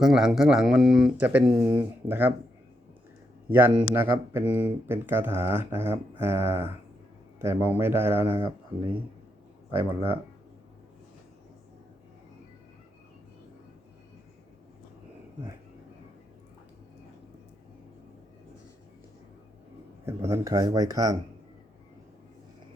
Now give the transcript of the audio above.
ข้างหลังมันจะเป็นนะครับ ยันนะครับเป็นคาถานะครับ แต่มองไม่ได้แล้วนะครับตอนนี้ ไปหมดแล้ว เห็นว่าท่านคล้ายไว้ข้าง